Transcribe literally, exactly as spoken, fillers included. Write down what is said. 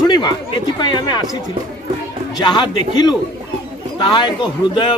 ଶୁଣିବା, ଏଥିପାଇଁ ଆମେ ଆସିଥିଲୁ। ଯାହା ଦେଖିଲୁ ତାହା ଏକ ହୃଦୟ।